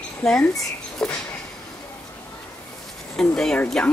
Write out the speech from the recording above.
Plants, and they are young.